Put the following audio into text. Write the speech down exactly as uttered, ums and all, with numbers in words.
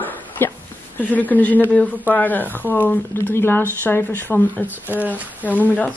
Ja, zoals jullie kunnen zien hebben heel veel paarden gewoon de drie laatste cijfers van het, uh, ja, hoe noem je dat?